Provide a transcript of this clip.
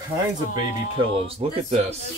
Kinds of baby pillows. Look at this.